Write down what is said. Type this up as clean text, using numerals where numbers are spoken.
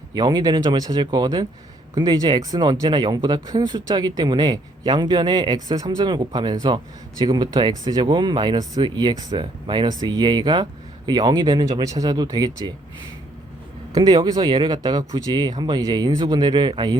0이 되는 점을 찾을 거거든. 근데 이제 x는 언제나 0보다 큰 숫자이기 때문에 양변에 x 3승을 곱하면서 지금부터 x제곱 마이너스 2x 마이너스 2a가 0이 되는 점을 찾아도 되겠지. 근데 여기서 얘를 갖다가 굳이 한번 이제 인수분해를, 아니.